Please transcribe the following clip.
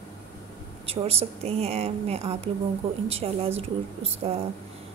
छोड़ सकते हैं। मैं आप लोगों को इंशाल्लाह ज़रूर उसका।